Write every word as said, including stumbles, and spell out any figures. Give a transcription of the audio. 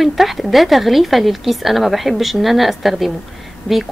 من تحت ده تغليفه للكيس، أنا ما بحبش ان أنا استخدمه. بيكون.